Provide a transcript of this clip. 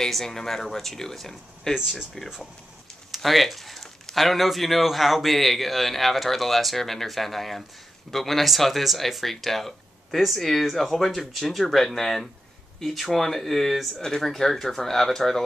Amazing no matter what you do with him. It's just beautiful. Okay, I don't know if you know how big an Avatar The Last Airbender fan I am, but when I saw this, I freaked out. This is a whole bunch of gingerbread men. Each one is a different character from Avatar The